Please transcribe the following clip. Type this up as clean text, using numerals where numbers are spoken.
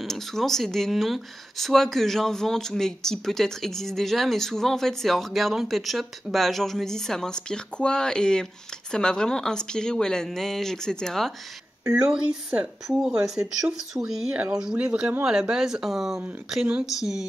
Souvent c'est des noms, soit que j'invente mais qui peut-être existent déjà, mais souvent en fait c'est en regardant le pet shop, bah genre je me dis ça m'inspire quoi, et ça m'a vraiment inspiré où est la neige, etc. Loris pour cette chauve-souris. Alors je voulais vraiment à la base un prénom qui